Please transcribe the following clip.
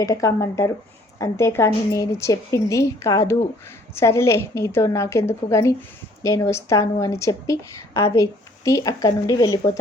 వేటకమ్మంటారు. అంతేకాని నేను చెప్పింది కాదు. సరేలే, నీతో నాకెందుకు కానీ నేను వస్తాను అని చెప్పి ఆ వ్యక్తి అక్కడి నుండి వెళ్ళిపోతాడు.